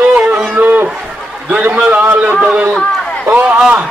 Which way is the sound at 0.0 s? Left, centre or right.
Right.